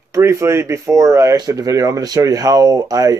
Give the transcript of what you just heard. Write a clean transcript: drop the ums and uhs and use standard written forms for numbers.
Briefly, before I exit the video, I'm going to show you how I